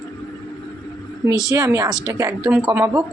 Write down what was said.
মিশিয়ে আমি আঁচটাকে একদম কমাবো।